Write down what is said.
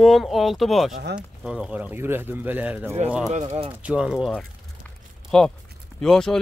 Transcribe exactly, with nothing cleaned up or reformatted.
O'n olti bosh. Aha. Mana qarang, yurak dumbalaridan. Yurak dumbani qarang. Jonivor. Xo'p, yosh.